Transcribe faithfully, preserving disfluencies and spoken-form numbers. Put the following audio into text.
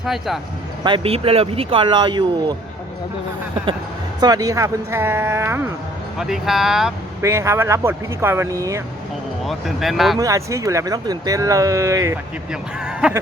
ใช่จ้ะ ไปบีบเร็วๆพิธีกรรออยู่ สวัสดีค่ะคุณแชมป์ สวัสดีครับ เป็นไงครับรับบทพิธีกรวันนี้ โอ้โห ตื่นเต้น โอ้ มาก ยมืออาชีพอยู่แล้วไม่ต้องตื่นเต้นเลย สคริปต์ยัง